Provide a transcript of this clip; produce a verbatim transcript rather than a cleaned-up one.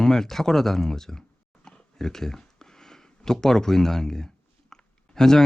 정말 탁월하다는 거죠. 이렇게 똑바로 보인다는 게. 현장.